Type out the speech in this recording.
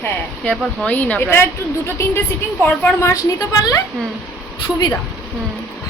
হ্যাঁ। Hair fall হয়ই না। এটা একটু দুটো তিনটে সিটিং পর পর মাস নিতে পারলে সুবিধা।